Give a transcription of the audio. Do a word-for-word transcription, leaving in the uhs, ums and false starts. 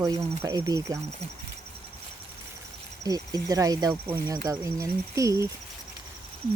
Po yung kaibigan ko. I- I-dry daw po niya gawin yung tea.